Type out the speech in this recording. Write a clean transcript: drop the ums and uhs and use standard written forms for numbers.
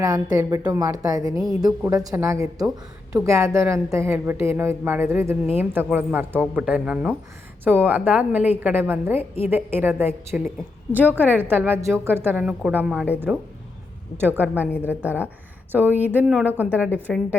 ಅಂತ ಹೇಳ್ಬಿಟ್ಟು ಮಾಡ್ತಾಯಿದ್ದೀನಿ. ಇದು ಕೂಡ ಚೆನ್ನಾಗಿತ್ತು. ಟುಗ್ಯಾದರ್ ಅಂತ ಹೇಳ್ಬಿಟ್ಟು ಏನೋ ಇದು ಮಾಡಿದರು. ಇದ್ರ ನೇಮ್ ತಗೊಳ್ಳೋದು ಮರ್ತೋಗ್ಬಿಟ್ಟೆ ನಾನು. ಸೊ ಅದಾದಮೇಲೆ ಈ ಕಡೆ ಬಂದರೆ ಇದೇ ಇರೋದು ಆ್ಯಕ್ಚುಲಿ. ಜೋಕರ್ ಇರುತ್ತಲ್ವ, ಜೋಕರ್ ಥರನೂ ಕೂಡ ಮಾಡಿದರು, ಜೋಕರ್ ಮ್ಯಾನ್ ಇದ್ರ ಥರ. ಸೊ ಇದನ್ನು ನೋಡೋಕೆ ಒಂಥರ ಡಿಫ್ರೆಂಟ್.